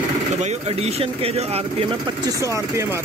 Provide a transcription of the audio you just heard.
तो भाई एडिशन के जो RPM है 2500 RPM।